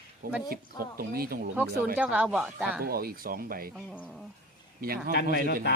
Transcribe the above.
ผมคิดหกตรงนี้ต้องหลง 60เจ้าก็เอาเบาะจ้า ครับผมเอาอีกสองใบ อ๋อ มียัง กันไว้เนาะตา